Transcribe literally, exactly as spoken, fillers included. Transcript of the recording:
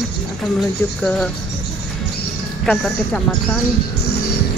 Akan menuju ke kantor kecamatan.